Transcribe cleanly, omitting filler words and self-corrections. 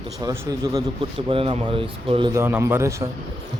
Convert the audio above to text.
সরাসরি যোগাযোগ করতে পারেন আমার স্ক্রলে দেওয়া নাম্বারে।